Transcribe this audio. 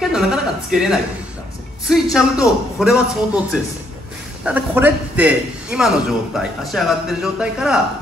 けどなかなかつけれないことなんですよ。ついちゃうとこれは相当強いです。ただこれって今の状態、足上がってる状態から。